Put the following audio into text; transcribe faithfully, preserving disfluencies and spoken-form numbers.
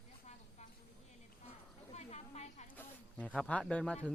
นี่ครับพระเดินมาถึง